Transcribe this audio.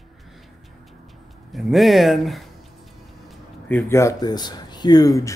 And then you've got this huge